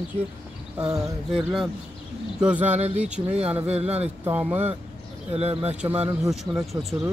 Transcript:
Ki, verilən gözlənildiyi kimi, yəni verilən ittihamı elə məhkəmənin hökmünə köçürür.